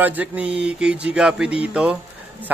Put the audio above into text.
Project ni KG Gapi dito.